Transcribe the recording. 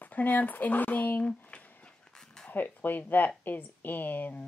Pronounce anything. Hopefully that is in.